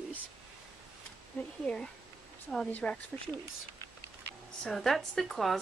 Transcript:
Right here. There's all these racks for shoes. So that's the closet.